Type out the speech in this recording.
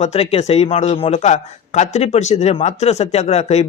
ಪತ್ರಕ್ಕೆ ಸಹಿ ಮಾಡುವುದರ ಮೂಲಕ ಖಾತ್ರಿಪಡಿಸಿದರೆ ಮಾತ್ರ ಸತ್ಯಾಗ್ರಹ ಕೈ.